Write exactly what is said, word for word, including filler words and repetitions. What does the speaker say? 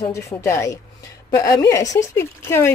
On a different day. But um, yeah, it seems to be going.